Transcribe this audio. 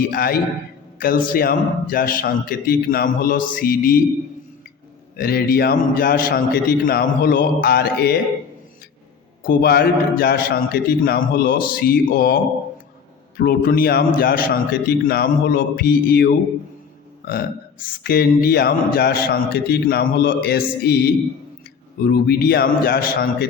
Calcium, যার সাংকেতিক নাম হলো CD, radium, যার সাংকেতিক নাম হলো RA, cobalt, যার সাংকেতিক নাম হলো CO, plutonium, যার সাংকেতিক নাম হলো PU, scandium, যার সাংকেতিক নাম হলো SE, rubidium, যার সাংকেতিক।